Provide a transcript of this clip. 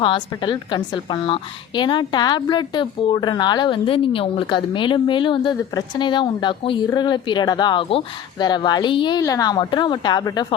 Hospital consult பண்ணலாம். ஏன்னா tablet போடுறனால வந்து நீங்கள் உங்களுக்கு அது மேலும் மேலும் வந்து அது பிரச்சனை தான் உண்டாக்கும், இர்ரெகுலர் பீரியடாக தான் ஆகும். வேறு வழியே இல்லைனா மட்டும் நம்ம டேப்லெட்டை.